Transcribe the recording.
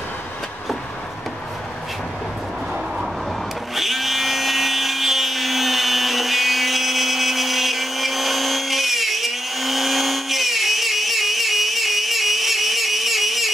(no speech)